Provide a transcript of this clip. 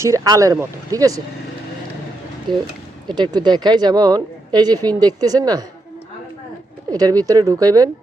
আলের মতো, ঠিক আছে? তো এটা একটু দেখাই, যেমন এই যে পিন দেখতেছেন না, এটার ভিতরে ঢুকাইবেন।